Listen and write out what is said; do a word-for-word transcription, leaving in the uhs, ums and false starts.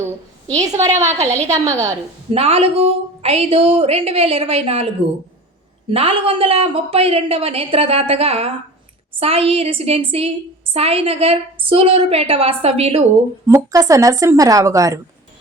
ఈశ్వరవాక లలితమ్మ గారు. నాలుగు ఐదు రెండు వేల ఇరవై నాలుగు నాలుగు వందల ముప్పై రెండవ నేత్రదాతగా సాయి రెసిడెన్సీ, సాయినగర్, సూళ్లూరుపేట వాస్తవ్యులు ముక్కస నరసింహరావు గారు.